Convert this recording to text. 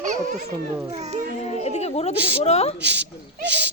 কত সুন্দর। এদিকে ঘোরো, তুমি ঘোরো।